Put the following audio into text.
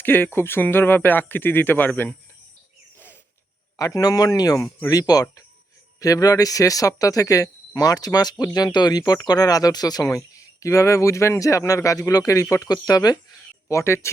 খুব সুন্দরভাবে আকৃতি দিতে পারবেন। 8 নম্বর নিয়ম, রিপোর্ট। ফেব্রুয়ারির শেষ সপ্তাহ থেকে মার্চ মাস পর্যন্ত রিপোর্ট করার আদর্শ সময়। কীভাবে বুঝবেন যে আপনার গাছগুলোকে রিপোর্ট করতে হবে? পটের।